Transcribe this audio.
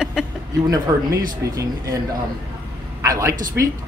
You wouldn't have heard me speaking, and I like to speak.